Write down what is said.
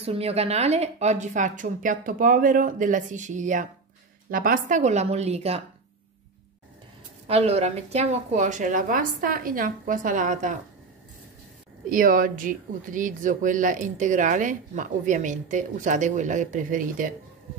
Sul mio canale oggi faccio un piatto povero della Sicilia, la pasta con la mollica. Allora, mettiamo a cuocere la pasta in acqua salata. Io oggi utilizzo quella integrale, ma ovviamente usate quella che preferite.